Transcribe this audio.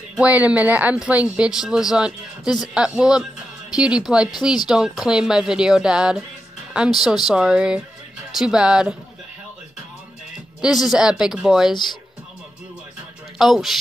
Wait a minute, I'm playing Bitch Lasagna. This, PewDiePie, please don't claim my video, Dad. I'm so sorry. Too bad. This is epic, boys. Oh,